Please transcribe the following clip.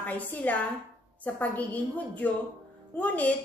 Sila sa pagiging Hudyo, ngunit